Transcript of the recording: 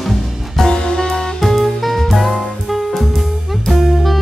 (no speech)